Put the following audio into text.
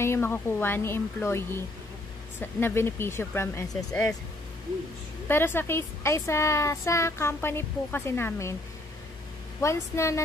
Yung makukuha ni employee na benepisyo from SSS. Pero sa case ay sa company po kasi namin, once na